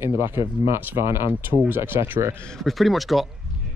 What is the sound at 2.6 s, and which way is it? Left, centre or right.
Speech, centre.